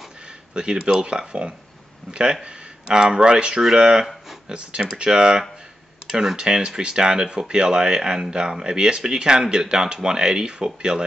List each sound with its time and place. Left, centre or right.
0.6 s speech: centre